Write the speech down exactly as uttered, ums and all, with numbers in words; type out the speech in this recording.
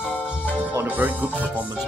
On a very good performance.